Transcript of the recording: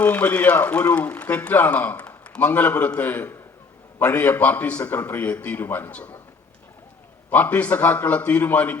വലിയ ഒരു തെറ്റാണ് മംഗലപുരത്തെ പഴയ പാർട്ടി സെക്രട്ടറിയെ തീരുമാനിച്ചത്. പാർട്ടി സഖാക്കളെ തീരുമാനിക്കും.